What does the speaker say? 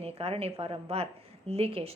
કારણે વારંવાર લીકેજ.